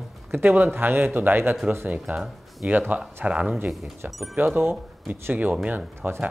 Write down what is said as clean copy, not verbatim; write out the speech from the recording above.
그때보단 당연히 또 나이가 들었으니까 이가 더 잘 안 움직이겠죠. 또 뼈도 위축이 오면 더 잘